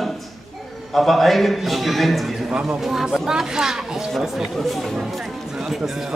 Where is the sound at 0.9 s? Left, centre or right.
Centre.